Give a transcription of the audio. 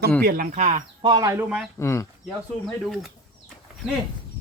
ต้องเปลี่ยนหลังคา เพราะอะไรรู้ไหม อืม เดี๋ยวซูมให้ดู นี่